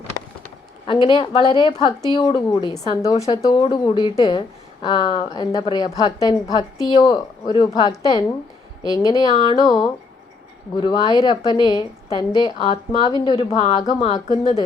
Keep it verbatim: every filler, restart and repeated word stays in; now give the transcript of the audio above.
അങ്ങനെ വളരെ ഭക്തിയോടുകൂടി സന്തോഷത്തോടു കൂടിയിട്ട്, എന്താ പറയുക, ഭക്തൻ ഭക്തിയോ ഒരു ഭക്തൻ എങ്ങനെയാണോ ഗുരുവായൂരപ്പനെ തന്റെ ആത്മാവിന്റെ ഒരു ഭാഗമാക്കുന്നത്.